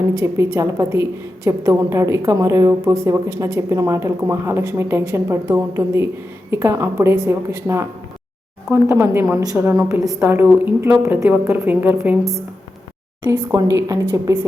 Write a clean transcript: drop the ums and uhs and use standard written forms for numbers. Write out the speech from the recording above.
అని చెప్పి చలపతి చెప్తూ ఉంటాడు. ఇక మరోవైపు శివకృష్ణ చెప్పిన మాటలకు మహాలక్ష్మి టెన్షన్ పడుతూ ఉంటుంది. ఇక అప్పుడే శివకృష్ణ కొంతమంది మనుషులను పిలుస్తాడు. ఇంట్లో ప్రతి ఒక్కరు ఫింగర్ ప్రింట్స్ తీసుకోండి అని చెప్పి.